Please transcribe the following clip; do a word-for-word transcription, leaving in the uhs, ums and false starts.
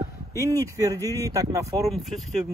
Inni twierdzili, tak na forum wszyscy.